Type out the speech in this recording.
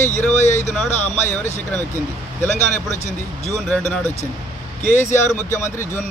25 నాడు ఆ అమ్మాయి ఎవరెస్ట్ శిఖరం ఎక్కింది. తెలంగాణ ఎప్పుడు వచ్చింది? జూన్ 2 నాడు వచ్చింది. కేసీఆర్ ముఖ్యమంత్రి జూన్